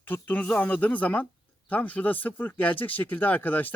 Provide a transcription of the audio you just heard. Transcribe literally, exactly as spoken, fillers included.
Tuttuğunuzu anladığınız zaman tam şurada sıfır gelecek şekilde arkadaşlar.